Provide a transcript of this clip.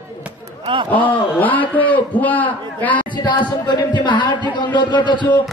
उहाँको बुवा आसनको निम्ति म हार्दिक अनुरोध गर्दछु।